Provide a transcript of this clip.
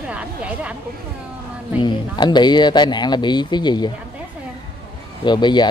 Rồi ảnh vậy đó, ảnh cũng này kia nọ. Ảnh bị tai nạn là bị cái gì vậy? Dạ, anh té xe. Rồi bây giờ.